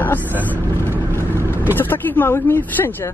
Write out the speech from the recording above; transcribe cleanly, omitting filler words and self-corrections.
I to w takich małych miejscach wszędzie.